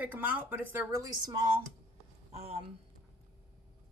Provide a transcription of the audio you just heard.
Pick them out, but if they're really small,